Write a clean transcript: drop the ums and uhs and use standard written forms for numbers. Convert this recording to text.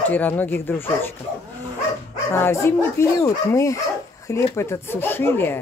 Четвероногих дружочков. А в зимний период мы хлеб этот сушили.